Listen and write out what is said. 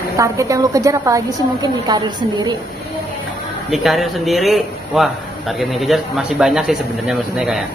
Target yang lu kejar apalagi sih mungkin di karir sendiri? Di karir sendiri, wah, target yang kejar masih banyak sih sebenarnya, maksudnya kayak.